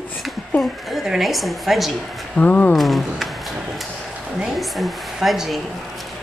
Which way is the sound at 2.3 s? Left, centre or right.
Centre.